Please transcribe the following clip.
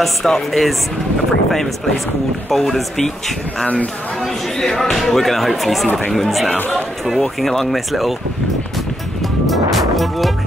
First stop is a pretty famous place called Boulders Beach, and we're going to hopefully see the penguins now. We're walking along this little boardwalk.